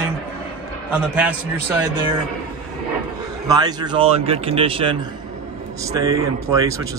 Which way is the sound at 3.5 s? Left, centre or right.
Centre.